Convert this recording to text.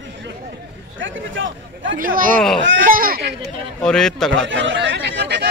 अरे तगड़ा तगड़ा।